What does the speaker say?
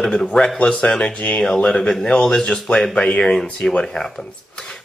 Bit of reckless energy, a little bit, no, let's just play it by ear and see what happens.